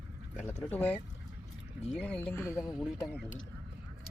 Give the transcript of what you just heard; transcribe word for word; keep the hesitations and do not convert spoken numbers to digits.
വെള്ളത്തിലോട്ട് പോയാൽ ജീവനില്ലെങ്കിൽ ഇതങ്ങ് കൂടിയിട്ടങ്ങ് പോകും.